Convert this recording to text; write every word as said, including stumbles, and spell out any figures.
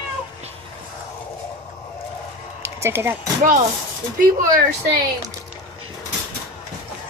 Check it out. Bro, the people are saying.